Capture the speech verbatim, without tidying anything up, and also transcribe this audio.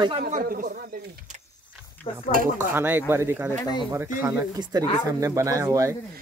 आप लोगों को खाना एक बार दिखा देता हूँ, हमारा खाना किस तरीके से हमने बनाया हुआ है।